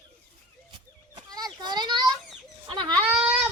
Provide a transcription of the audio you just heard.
મહારાજ ઘરે ના આવ્યો અને હા.